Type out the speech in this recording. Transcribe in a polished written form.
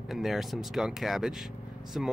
And there's some skunk cabbage. Some